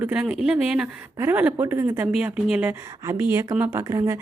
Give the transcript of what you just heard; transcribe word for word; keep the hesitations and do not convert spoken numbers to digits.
கொடுக்குறாங்க. இல்லை வேணாம், பரவாயில்ல போட்டுக்கோங்க தம்பி அப்படிங்கல. அபி ஏக்கமாக பார்க்குறாங்க.